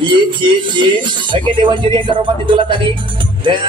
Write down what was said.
Ye. Oke, Dewan Juri yang terhormat, itulah tadi. Dan